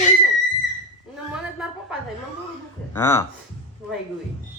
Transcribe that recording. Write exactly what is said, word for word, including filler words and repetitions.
ને મને જ મારા પપ્પા થાય, મને થોડું દુખે. હા. વાગ્યું.